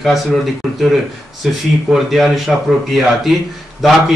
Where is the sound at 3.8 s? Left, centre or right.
Centre.